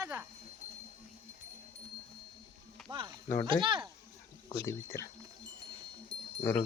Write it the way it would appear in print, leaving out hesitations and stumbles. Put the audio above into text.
ನೋಡ್ರಿ, ಗೋಧಿ ಬಿತ್ತಾರ.